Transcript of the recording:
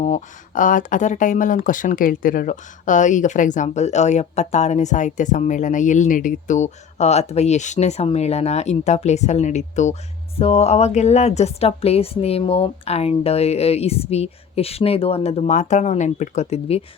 ಆ ಥರ ಟೈಮಲ್ಲಿ ಒಂದು ಕ್ವಶನ್ ಕೇಳ್ತಿರೋರು. ಈಗ ಫಾರ್ ಎಕ್ಸಾಂಪಲ್, 76ನೇ ಸಾಹಿತ್ಯ ಸಮ್ಮೇಳನ ಎಲ್ಲಿ ನಡೀತು ಅಥವಾ ಎಷ್ಟನೇ ಸಮ್ಮೇಳನ ಇಂಥ ಪ್ಲೇಸಲ್ಲಿ ನಡೀತು. ಸೊ ಅವಾಗೆಲ್ಲ ಜಸ್ಟ್ ಆ place name and ಇಸ್ವಿ ಎಷ್ಟನೇದು ಅನ್ನೋದು ಮಾತ್ರ ನಾವು ನೆನ್ಪಿಟ್ಕೋತಿದ್ವಿ.